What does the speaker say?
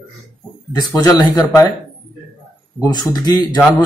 Disposal नहीं कर पाए, गुमशुदगी जानबूझ।